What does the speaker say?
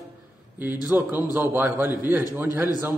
E deslocamos ao bairro Vale Verde, onde realizamos